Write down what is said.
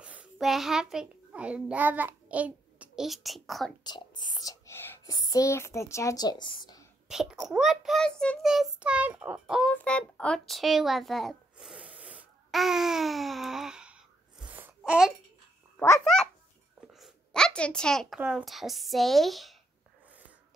We're having another eating contest to see if the judges pick one person this time, or all of them, or two of them. And what's that? That didn't take long to see.